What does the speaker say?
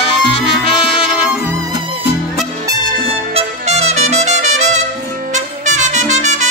(no speech)